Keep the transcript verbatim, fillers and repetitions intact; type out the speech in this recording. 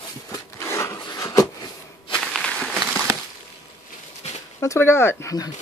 That's what I got.